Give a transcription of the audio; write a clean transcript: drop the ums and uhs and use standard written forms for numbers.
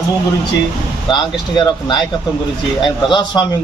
అనుభవం గురించి, రామకృష్ణ గారి యొక్క నాయకత్వం గురించి, ఆయన ప్రజాస్వామ్యం.